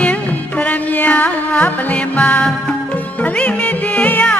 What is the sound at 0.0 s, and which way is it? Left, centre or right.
Music, left.